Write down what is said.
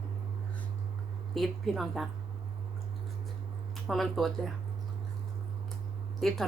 ติดพี่น้องจ้ะ เพราะมันตดเลย ติด